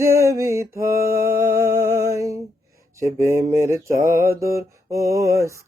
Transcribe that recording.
যে বিথায়, সে প্রেমের চাদর ও।